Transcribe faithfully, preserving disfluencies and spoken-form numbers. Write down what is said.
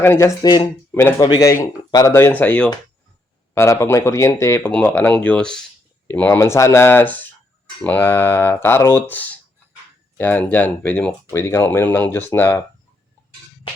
Akin ni Justin, may nagpabigay para daw yan sa iyo. Para pag may kuryente, pag gumawa ka ng juice, yung mga mansanas, mga carrots, yan, dyan. Pwede mo, pwede kang uminom ng juice na.